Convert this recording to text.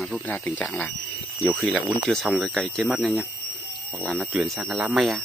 Rút ra tình trạng là nhiều khi là uốn chưa xong cái cây chết mất nha anh em, hoặc là nó chuyển sang cái lá me.